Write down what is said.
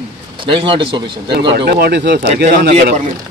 That is not a solution. That is not. फाटल्या फावटी sir सारकें जावंक ना.